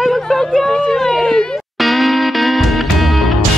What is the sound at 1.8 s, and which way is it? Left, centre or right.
Music, centre.